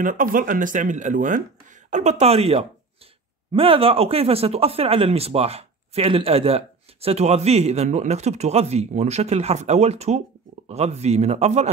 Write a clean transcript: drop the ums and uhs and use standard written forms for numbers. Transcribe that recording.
من الأفضل أن نستعمل الألوان. البطارية ماذا أو كيف ستؤثر على المصباح؟ فعل الأداء ستغذيه، إذا نكتب تغذي ونشكل الحرف الأول تغذي. من الأفضل.